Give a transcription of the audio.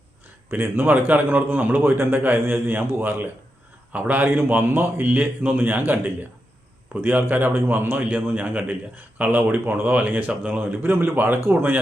പിന്നെ എന്നും വഴക്ക് നടക്കുന്നിടത്ത് നമ്മൾ പോയിട്ട് എന്താ കാര്യം എന്ന് വിചാരിച്ച് ഞാൻ പോകാറില്ല. അവിടെ ആരെങ്കിലും വന്നോ ഇല്ലേ എന്നൊന്നും ഞാൻ കണ്ടില്ല. പുതിയ ആൾക്കാർ അവിടേക്ക് വന്നോ ഇല്ലേ എന്നൊന്നും ഞാൻ കണ്ടില്ല. കള്ള ഓടി പോണതോ അല്ലെങ്കിൽ ശബ്ദങ്ങളോ ഇല്ല. ഇവർ തമ്മിൽ വഴക്ക് കൂടണ ഞാൻ.